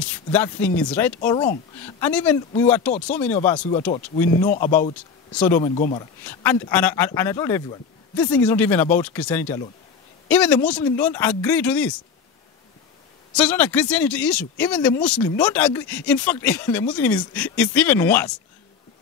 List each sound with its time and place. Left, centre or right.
0.0 s speech: centre
3.5 s speech: centre
5.3 s speech: centre
5.6 s speech: centre
13.3 s speech: centre